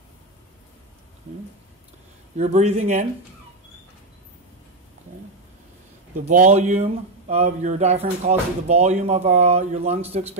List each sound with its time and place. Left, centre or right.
2.3 s speech: right
6.2 s speech: right